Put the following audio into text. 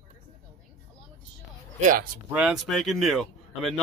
Yeah, it's brand spanking new. I'm at